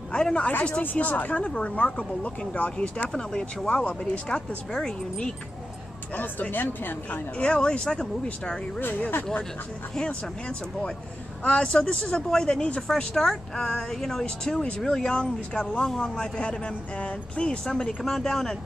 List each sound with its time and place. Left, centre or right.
0.1 s a woman's voice: left
3.1 s speech: centre
6.5 s a woman's voice: left
7.1 s speech: left
11.4 s speech: centre
12.8 s speech: centre